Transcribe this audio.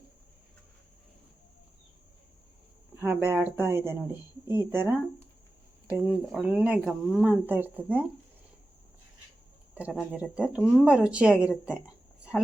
ಹಬೆ ಆಡ್ತಾ ಇದೆ ನೋಡಿ. ಈ ಥರ ಬೆಂದು ಒಳ್ಳೆ ಘಮ್ಮ ಅಂತ ಇರ್ತದೆ. ಈ ಥರ ಬಂದಿರುತ್ತೆ, ತುಂಬ ರುಚಿಯಾಗಿರುತ್ತೆ.